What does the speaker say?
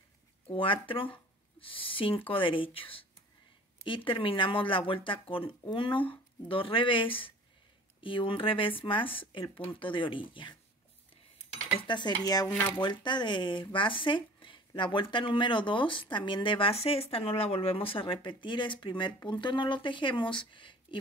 4, 5 derechos. Y terminamos la vuelta con 1, 2 revés y un revés más el punto de orilla. Esta sería una vuelta de base. La vuelta número 2 también de base, esta no la volvemos a repetir, es primer punto, no lo tejemos y